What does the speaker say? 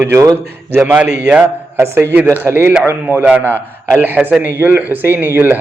வஜூத் Jamalia அசையீத் Khaleel an Maulana Al ஹசனியுல் ஹுசைனியுல்.